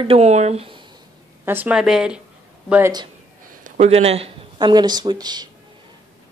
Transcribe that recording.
Dorm. That's my bed, but I'm gonna switch.